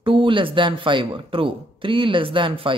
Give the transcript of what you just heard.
2 less than 5, true. 3 less than 5.